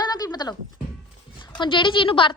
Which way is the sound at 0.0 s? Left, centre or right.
Centre.